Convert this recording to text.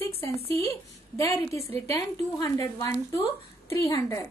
6 and see, there it is written 201 to 300.